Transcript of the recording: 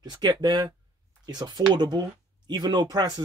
Just get there. It's affordable. Even though prices